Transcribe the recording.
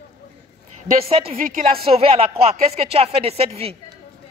De cette vie qu'il a sauvée à la croix, qu'est-ce que tu as fait de cette vie?